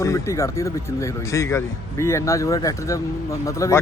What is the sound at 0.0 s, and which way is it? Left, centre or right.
Speech, centre.